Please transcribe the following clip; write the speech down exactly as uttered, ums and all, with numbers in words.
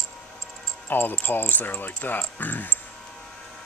all the pawls there like that.